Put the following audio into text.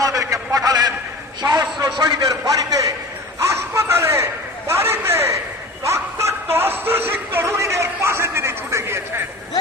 আমাদেরকে পাঠালেন সহস্র শহীদের বাড়িতে, হাসপাতালে, বাড়িতে রক্তাক্ত অস্ত্রসিক্ত রোগীদের পাশে তিনি ছুটে গিয়েছেন।